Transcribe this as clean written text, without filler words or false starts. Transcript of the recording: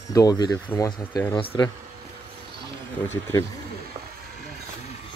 Două vile frumoase, asta e a noastră. Tot ce trebuie.